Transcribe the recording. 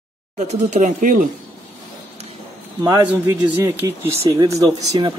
Tá tudo tranquilo? Mais um videozinho aqui de segredos da oficina.